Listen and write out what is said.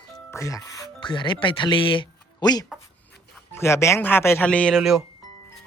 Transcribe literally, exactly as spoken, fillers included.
เผื่อเผื่อได้ไปทะเล อุ้ย เผื่อแบงค์พาไปทะเลเร็วๆ